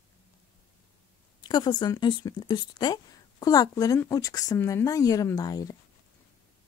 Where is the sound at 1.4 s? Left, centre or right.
Centre.